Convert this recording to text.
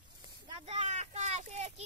দাদা, আকাশে কি।